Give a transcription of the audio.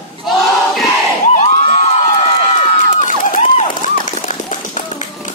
Oke.